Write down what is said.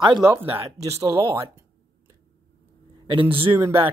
I love that just a lot. And then zooming back